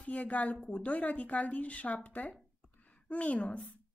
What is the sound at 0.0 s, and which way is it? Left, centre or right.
A woman's voice, left.